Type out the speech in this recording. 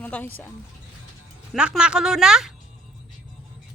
Naman tayo sa ano. Nak, nakulo na?